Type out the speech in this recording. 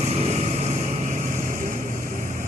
(no speech)